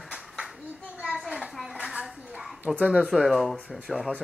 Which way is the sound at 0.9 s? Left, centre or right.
Right.